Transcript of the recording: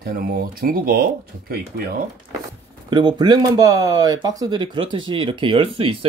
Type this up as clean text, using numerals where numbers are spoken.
밑에는 뭐 중국어 적혀 있고요. 그리고 블랙맘바의 박스들이 그렇듯이 이렇게 열 수 있어요.